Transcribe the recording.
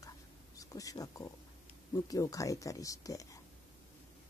少しはこう向きを変えたりして。